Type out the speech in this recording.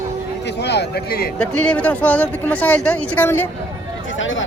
तिची 16 दटलेली आहे. दटलेली आहे मित्रांनो, 16,000 रुपये किंमत सांगायला. तर हिची काय म्हणले? तिची 12.5.